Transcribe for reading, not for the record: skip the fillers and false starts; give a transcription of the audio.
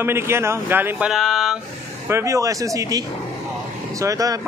Dominic yan, oh. Galing pa ng Fairview, Quezon City. So ito,